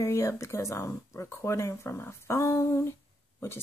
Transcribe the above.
Area because I'm recording from my phone, which is